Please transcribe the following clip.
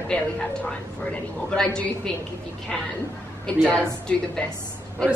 Barely have time for it anymore. But I do think if you can, it does do the best.